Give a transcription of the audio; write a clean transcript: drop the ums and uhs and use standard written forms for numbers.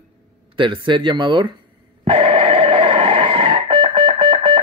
Tercer llamador.